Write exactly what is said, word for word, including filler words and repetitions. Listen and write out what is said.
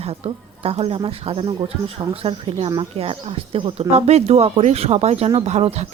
হতো, তাহলে আমার সাজানো গোছানো সংসার ফেলে আমাকে আর আসতে হতো না। তবে দোয়া করি সবাই যেন ভালো থাকে।